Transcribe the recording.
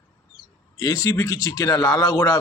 ఏసీబీకి చిక్కిన లాలాగూడ.